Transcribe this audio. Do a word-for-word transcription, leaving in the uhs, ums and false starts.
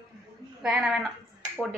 வேணாம் வேணாம் போட்டு.